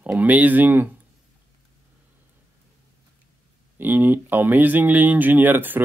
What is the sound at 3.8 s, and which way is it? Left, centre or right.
Speech, right.